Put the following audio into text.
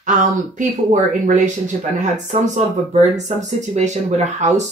People were in relationship and had some sort of a burden, some situation with a house.